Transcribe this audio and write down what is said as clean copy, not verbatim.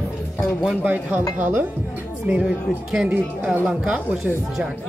Our one bite halo-halo. It's made with candied langka, which is jackfruit.